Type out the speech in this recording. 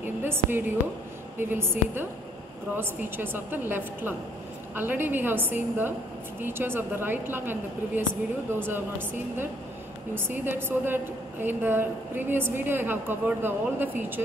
In this video, we will see the gross features of the left lung. Already we have seen the features of the right lung in the previous video. Those who have not seen that, you see that. So that in the previous video I have covered all the features.